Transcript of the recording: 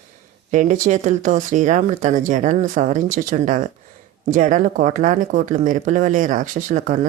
రెండు చేతులతో శ్రీరాముడు తన జడలను సవరించుచుండగా జడలు కోట్లాని కోట్లు మెరుపుల వలె రాక్షసుల కన్ను.